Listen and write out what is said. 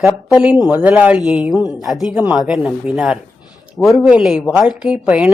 கப்பலின் முதலாளியையும் அதிகமாக நம்பினார். ஒருவேளை வாழ்க்கை பயண.